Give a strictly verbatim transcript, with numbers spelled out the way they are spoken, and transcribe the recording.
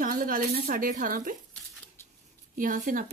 निशान लगा लेना साढ़े अठारह पे, यहाँ से नाप।